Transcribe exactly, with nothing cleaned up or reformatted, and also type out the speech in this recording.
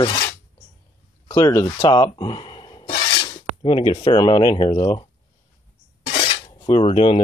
Clear to the top. You're gonna get a fair amount in here though. If we were doing